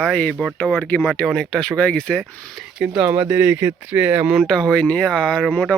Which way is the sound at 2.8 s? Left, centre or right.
Right.